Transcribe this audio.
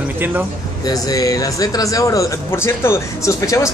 Transmitiendo. Desde las letras de oro. Por cierto, sospechamos.